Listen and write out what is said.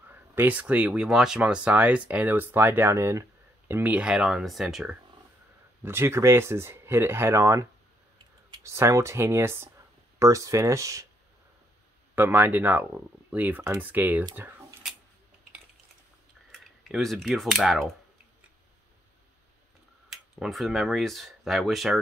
Basically, we launched them on the sides, and it would slide down in and meet head on in the center. The two Kerbeuses hit it head on, simultaneous burst finish, but mine did not leave unscathed. It was a beautiful battle. One for the memories that I wish I